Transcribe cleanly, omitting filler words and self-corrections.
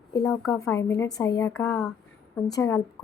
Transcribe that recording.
ఇలా ఒక 5 మినిట్స్ అయ్యాక మంచిగా కలుపుకో.